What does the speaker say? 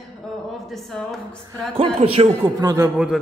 Ovde sa ovog sprata. Koliko će ukupno da bude?